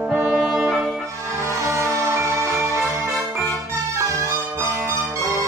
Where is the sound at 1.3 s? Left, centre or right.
Right.